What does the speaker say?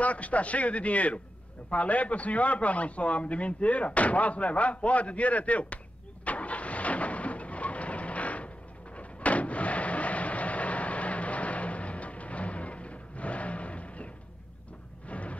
Saco está cheio de dinheiro. Eu falei pro senhor que eu não sou homem de mentira. Posso levar? Pode, o dinheiro é teu.